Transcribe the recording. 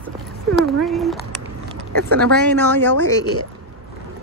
It's gonna rain. It's gonna rain on your head.